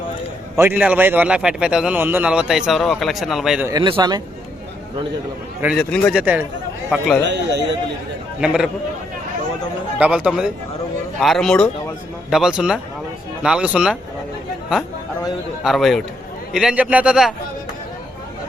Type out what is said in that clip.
1.45, 1,45,000, 1,45,000, 1,45,000. ఎన్ని స్వామి? రెండు చేతులు. రెండు జతలు. ఇంకో జత ఏది? పక్కలో. నెంబర్ రేపు 99630040 61. ఇదేం చెప్పినా కదా?